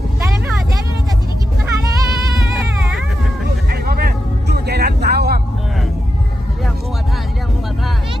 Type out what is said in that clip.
แต่ไม่หอเจ๊ไม่ได้จะสิได้กินหมูกระทะแล้ว ไอ้พ่อแม่สู้ใจรันสาวครับ เรื่องหมูกระทะเรื่องหมูกระทะ